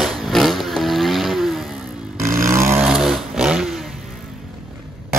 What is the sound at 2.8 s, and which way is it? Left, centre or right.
Vehicle, centre.